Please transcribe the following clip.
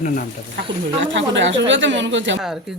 আপনার নামটা বলুন। ঠাকুর ঠাকুরের আশীর্বাদে মনে করছি আর কি।